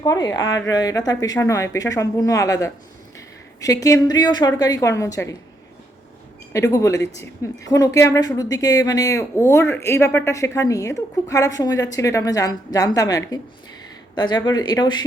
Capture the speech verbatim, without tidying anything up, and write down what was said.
করে, আর এটা তার পেশা নয়, পেশা সম্পূর্ণ আলাদা। সে কেন্দ্রীয় সরকারি কর্মচারী, এটুকু বলে দিচ্ছি। এখন ওকে আমরা শুরুর দিকে মানে ওর এই ব্যাপারটা শেখা নিয়ে তো খুব খারাপ সময় যাচ্ছিলো, এটা আমরা জানতাম আর কি। তা তারপর এটাও।